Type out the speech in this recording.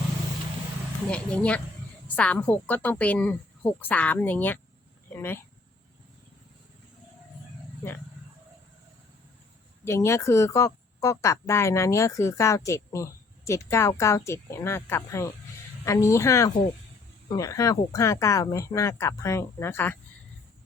เนี่ยอย่างเงี้ย36ก็ต้องเป็น63อย่างเงี้ย เห็นไหม เนี่ยอย่างเงี้ยคือก็กลับได้นะเนี่ยคือ97นี่7997เนี่ยหน้ากลับให้ อันนี้56เนี่ย5659ไหมหน้ากลับให้นะคะ